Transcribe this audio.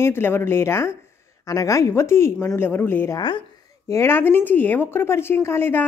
స్నేహితులెవరు లేరా? అనగా యువతి మనులెవరూ లేరా? ఏడాది నుంచి ఏ ఒక్కరు పరిచయం కాలేదా?